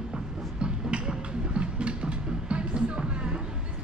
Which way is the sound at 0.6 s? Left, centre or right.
Centre.